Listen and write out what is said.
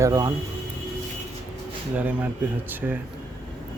1, যার এমআরপি হচ্ছে।